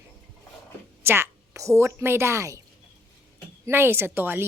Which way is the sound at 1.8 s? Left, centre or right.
Right.